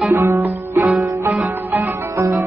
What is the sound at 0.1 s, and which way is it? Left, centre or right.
Music, right.